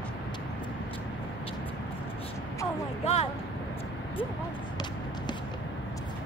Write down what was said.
Oh my God. You want.